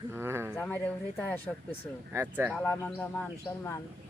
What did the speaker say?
জামাইরে উঠে তাই সব কিছু। আচ্ছা। পালা মন্দ মান সম্মান।